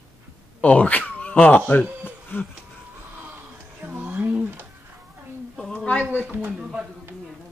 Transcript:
Oh, God. I lick women.